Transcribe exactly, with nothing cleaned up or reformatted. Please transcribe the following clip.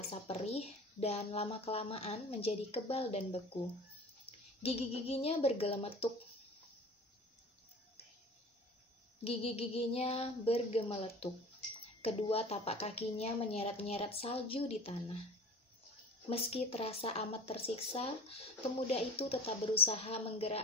Rasa perih dan lama-kelamaan menjadi kebal dan beku. Gigi-giginya bergelemetuk. Gigi-giginya bergemeletuk. Kedua tapak kakinya menyeret-nyeret salju di tanah. Meski terasa amat tersiksa, pemuda itu tetap berusaha menggerak.